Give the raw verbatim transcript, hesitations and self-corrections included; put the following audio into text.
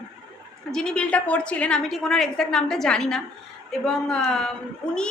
যিনি বিলটা করছিলেন, আমি ঠিক ওনার এক্স্যাক্ট নামটা জানি না, এবং উনি।